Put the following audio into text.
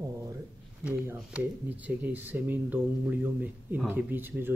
और ये यहाँ पे नीचे के हिस्से में इन दो उंगलियों में इनके बीच में जो।